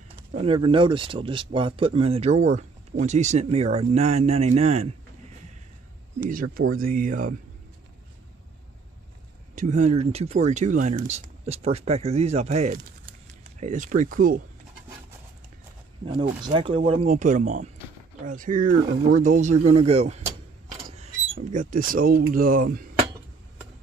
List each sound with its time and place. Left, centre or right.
0.3 s speech: right
6.1 s speech: right
9.6 s speech: right
16.4 s speech: right